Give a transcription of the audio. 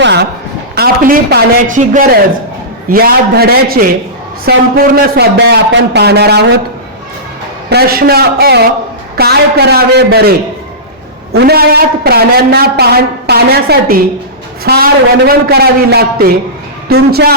आपली पाण्याची गरज या धड्याचे संपूर्ण स्वाध्याय आपण पाहणार आहोत. प्रश्न अ, काय करावे बरे? उन्हाळ्यात प्राण्यांना पाण्यासाठी फार वणवण करावी लागते. तुमच्या.